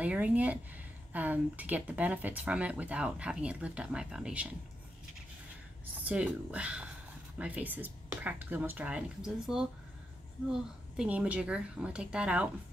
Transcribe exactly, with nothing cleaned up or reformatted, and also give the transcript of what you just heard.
Layering it um, to get the benefits from it without having it lift up my foundation. So my face is practically almost dry, and it comes with this little, little thingy majigger. I'm gonna take that out.